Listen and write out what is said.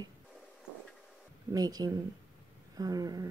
Making.